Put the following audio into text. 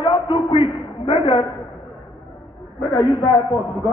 Just do quick, make dem use that airport because.